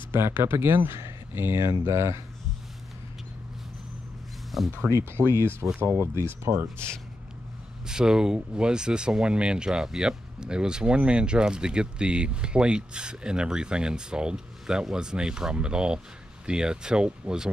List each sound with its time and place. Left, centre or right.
0.1 s speech: right
4.5 s speech: centre
4.8 s speech: right
5.8 s speech: right
7.8 s speech: centre